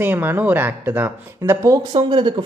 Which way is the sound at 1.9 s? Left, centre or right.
Right.